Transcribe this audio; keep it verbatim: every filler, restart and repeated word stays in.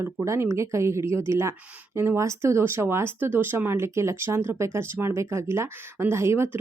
ಕೂಡ ನಿಮಗೆ ಕೈ ಹಿಡಿಯೋದಿಲ್ಲ. ಇನ್ನು ವಾಸ್ತು ದೋಷ ವಾಸ್ತು ದೋಷ ಮಾಡಲಿಕ್ಕೆ ಲಕ್ಷಾಂತರ ರೂಪಾಯಿ ಖರ್ಚು ಮಾಡಬೇಕಾಗಿಲ್ಲ. ಒಂದು ಐವತ್ತು.